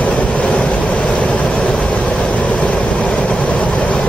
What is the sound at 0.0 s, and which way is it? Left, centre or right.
Vehicle, left.